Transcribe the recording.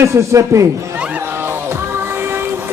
Mississippi.